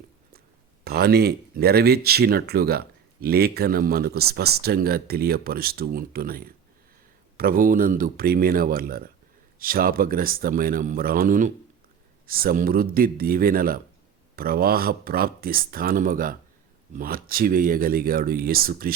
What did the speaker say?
తానే నెరవేర్చినట్లుగా లేఖనం మనకు స్పష్టంగా తెలియపరుస్తూ ఉంటున్నాయి. ప్రభువునందు ప్రియమైన వాళ్ళ, శాపగ్రస్తమైన మ్రానును సమృద్ధి దీవెనల ప్రవాహ ప్రాప్తి స్థానముగా మార్చివేయగలిగాడు యేసుక్రీస్తు.